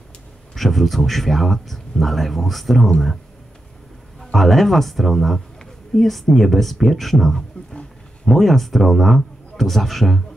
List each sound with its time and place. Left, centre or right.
0.6 s a man's voice: centre
4.2 s a man's voice: centre
7.5 s a sound: left
8.3 s a man's voice: centre